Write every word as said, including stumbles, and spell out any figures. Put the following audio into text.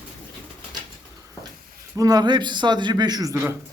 Bunlar hepsi sadece beş yüz lira.